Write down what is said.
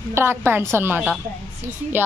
Track pants అనమాట.